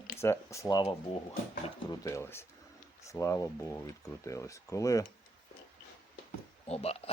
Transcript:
Це, слава Богу, відкрутилось. Слава Богу, відкрутилось. Коли. Оба.